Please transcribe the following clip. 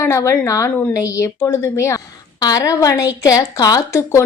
நான் உன்னை எப்பொழுதுமே அரவணைக்க காத்து.